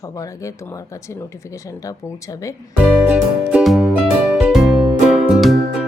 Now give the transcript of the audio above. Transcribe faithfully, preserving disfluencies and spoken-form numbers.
সবার আগে তোমার কাছে নোটিফিকেশানটা পৌঁছাবে।